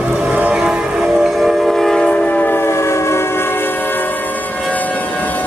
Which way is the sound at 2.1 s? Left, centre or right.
Left.